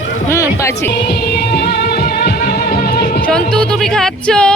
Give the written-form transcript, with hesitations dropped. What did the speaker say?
পাচ্ছি। সন্তু তুমি খাচ্ছ?